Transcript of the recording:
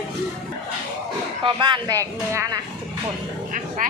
พ่อบ้านแบกเนื้อนะทุกคนนะ ไป